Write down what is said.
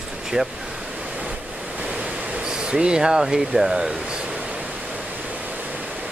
Chip. See how he does.